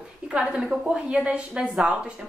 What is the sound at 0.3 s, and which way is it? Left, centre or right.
A woman's voice, right.